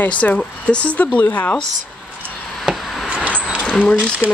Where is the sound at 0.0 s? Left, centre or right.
Left.